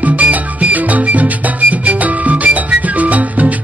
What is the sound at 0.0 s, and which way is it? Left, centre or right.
Music, right.